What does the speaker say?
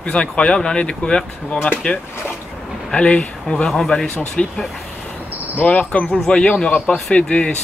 Plus incroyable, hein, les découvertes, vous remarquez. Allez, on va remballer son slip. Bon alors, comme vous le voyez, on n'aura pas fait des